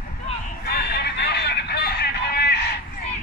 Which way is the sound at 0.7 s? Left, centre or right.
Left.